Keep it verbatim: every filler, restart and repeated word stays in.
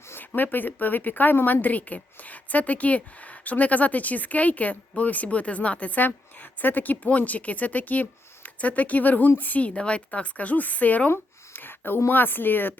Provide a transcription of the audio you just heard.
Ми пи- випікаємо мандрики. Це такі, щоб не казати чізкейки, бо ви всі будете знати, це, це такі пончики, це такі, це такі вергунці, давайте так скажу, з сиром у маслі.